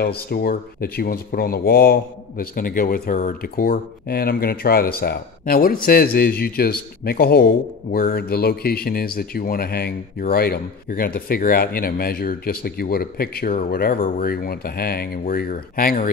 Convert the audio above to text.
store that she wants to put on the wall that's going to go with her decor, and I'm going to try this out. Now what it says is you just make a hole where the location is that you want to hang your item. You're going to have to figure out, you know, measure just like you would a picture or whatever, where you want to hang and where your hanger